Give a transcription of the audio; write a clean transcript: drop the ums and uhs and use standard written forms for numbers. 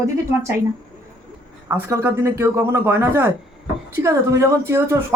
দিদি, তোমার চাই না। আজকালকার দিনে কেউ কখনো গয়না যায়? ঠিক আছে, তুমি যখন চেয়েছো।